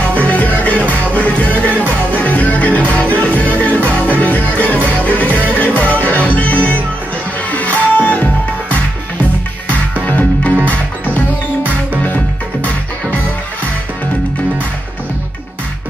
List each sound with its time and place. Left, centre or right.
0.3 s music: left
10.0 s music: left
12.6 s music: left